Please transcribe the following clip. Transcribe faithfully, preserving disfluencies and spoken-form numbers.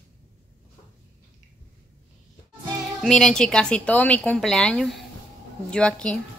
Miren, chicas, y todo mi cumpleaños, yo aquí.